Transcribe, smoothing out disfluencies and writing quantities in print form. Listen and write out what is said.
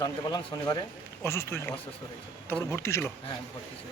জানতে পারলাম শনিবারে অসুস্থ হয়েছিল। অসুস্থ হয়েছিল। তারপর ভর্তি ছিল। হ্যাঁ, ভর্তি ছিল।